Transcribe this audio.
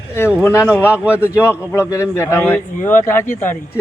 એ હોનાનો વાઘ હોય તો કેવા કપડાં પહેરીને બેઠા હોય. એ વાત સાચી તારી.